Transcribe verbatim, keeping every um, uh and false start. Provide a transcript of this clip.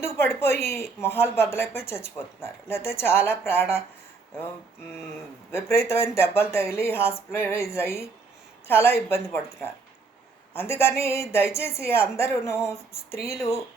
ముందుకు పడిపోయి మొహాలు బద్దలైపోయి చచ్చిపోతున్నారు. లేకపోతే చాలా ప్రాణ విపరీతమైన దెబ్బలు తగిలి హాస్పిటలైజ్ అయ్యి చాలా ఇబ్బంది పడుతున్నారు. అందుకని దయచేసి అందరూ స్త్రీలు.